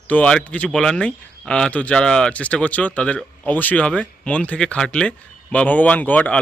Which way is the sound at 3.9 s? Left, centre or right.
Left.